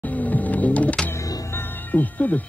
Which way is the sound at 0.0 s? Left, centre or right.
Left.